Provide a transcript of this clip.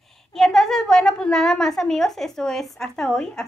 Y entonces, bueno, pues nada más, amigos, esto es hasta hoy.